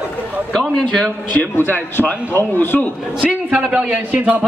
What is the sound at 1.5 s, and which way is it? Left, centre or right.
A man's voice, left.